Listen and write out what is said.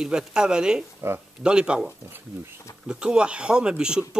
Il va être avalé dans les parois.